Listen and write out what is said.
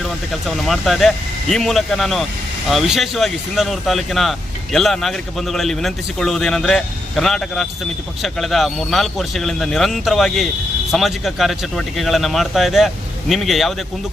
ನೀಡುವಂಥ ಕೆಲಸವನ್ನು ಮಾಡ್ತಾ ಇದೆ. ಈ ಮೂಲಕ ನಾನು ವಿಶೇಷವಾಗಿ ಸಿಂಧನೂರು ತಾಲೂಕಿನ ಎಲ್ಲ ನಾಗರಿಕ ಬಂಧುಗಳಲ್ಲಿ ವಿನಂತಿಸಿಕೊಳ್ಳುವುದೇನೆಂದರೆ, ಕರ್ನಾಟಕ ರಾಷ್ಟ್ರ ಸಮಿತಿ ಪಕ್ಷ ಕಳೆದ 3-4 ವರ್ಷಗಳಿಂದ ನಿರಂತರವಾಗಿ ಸಾಮಾಜಿಕ ಕಾರ್ಯಚಟುವಟಿಕೆಗಳನ್ನು ಮಾಡ್ತಾ ಇದೆ. ನಿಮಗೆ ಯಾವುದೇ ಕುಂದು